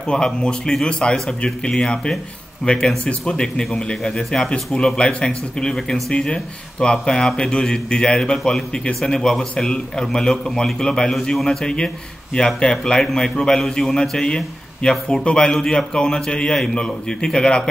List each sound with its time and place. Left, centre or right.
0.0 s speech: centre
5.8 s speech: centre
6.1 s speech: centre